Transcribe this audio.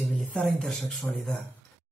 Visibilizar a intersexualidade.